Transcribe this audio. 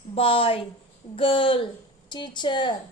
Boy, girl, teacher.